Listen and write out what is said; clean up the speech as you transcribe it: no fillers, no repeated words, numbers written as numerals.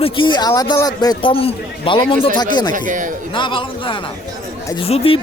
কি আলাদা আলাদা কম ভালো মন্দ থাকে নাকি? না, ভালো মন্দ না। যদি।